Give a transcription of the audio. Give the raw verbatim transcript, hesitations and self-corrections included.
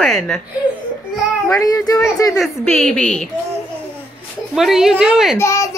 What are you doing to this baby? What are you doing?